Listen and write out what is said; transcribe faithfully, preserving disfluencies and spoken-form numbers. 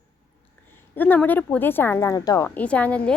ഇത് നമ്മുടെ ഒരു പുതിയ ചാനലാണ് കേട്ടോ. ഈ ചാനലിൽ.